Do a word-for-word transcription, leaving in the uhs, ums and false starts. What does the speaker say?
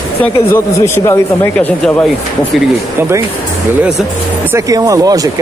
Tem aqueles outros vestidos ali também que a gente já vai conferir também, beleza? Isso aqui é uma loja que